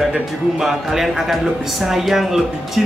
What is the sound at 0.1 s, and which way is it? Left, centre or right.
A man's voice, centre.